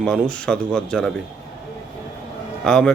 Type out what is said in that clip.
মানুষ সাধুবাদ জানাবে। আম।